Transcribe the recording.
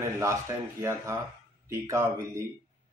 मैंने last time किया था टीका विली।